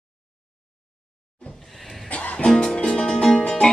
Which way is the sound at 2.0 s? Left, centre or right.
Left.